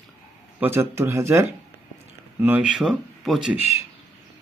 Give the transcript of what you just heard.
75,925।